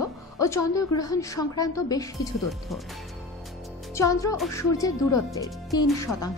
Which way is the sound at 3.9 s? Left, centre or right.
Centre.